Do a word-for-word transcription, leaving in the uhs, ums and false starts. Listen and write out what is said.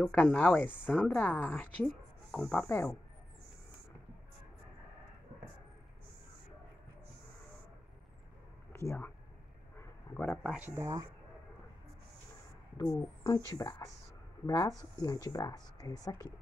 Meu canal é Sandra Arte com Papel. Aqui, ó. Agora a parte da, do antebraço. Braço e antebraço. É essa aqui.